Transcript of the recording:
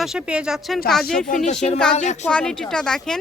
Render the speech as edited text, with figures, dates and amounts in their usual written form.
পেয়ে যাচ্ছেন। কাজের ফিনিশিং, কাজের কোয়ালিটিটা দেখেন।